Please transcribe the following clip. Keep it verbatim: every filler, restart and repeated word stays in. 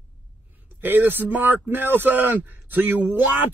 Hey, this is Mark Nelson. So you want